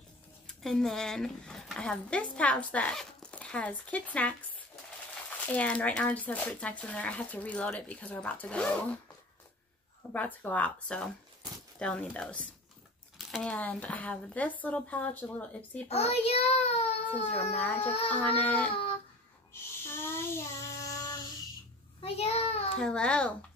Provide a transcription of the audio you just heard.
And then I have this pouch that has kid snacks. And right now I just have fruit snacks in there. I have to reload it because we're about to go out, so they'll need those. And I have this little pouch, a little Ipsy pouch. Oh, yeah. It says your magic on it. Oh, yeah. Oh, yeah. Hello.